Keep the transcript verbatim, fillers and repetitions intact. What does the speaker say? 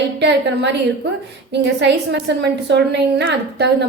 லைட்டாக இருக்கிற மாதிரி இருக்கும். நீங்கள் சைஸ் மெஷர்மெண்ட் சொன்னீங்கன்னா அதுக்கு தகுந்த.